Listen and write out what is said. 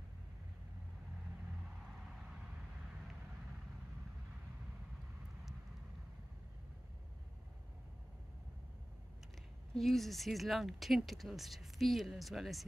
He uses his long tentacles to feel as well as